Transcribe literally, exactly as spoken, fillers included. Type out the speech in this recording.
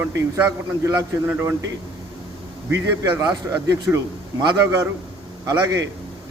విశాఖపట్నం జిల్లాకు చెందినటువంటి బీజేపీ రాష్ట్ర అధ్యక్షుడు మాధవ్ గారు, అలాగే.